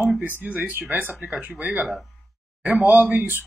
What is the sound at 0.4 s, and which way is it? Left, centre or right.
Speech, right.